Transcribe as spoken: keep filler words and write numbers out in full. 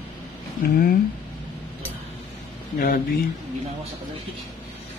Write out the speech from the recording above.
Hmm. Grabe. Ginawa sa kadali.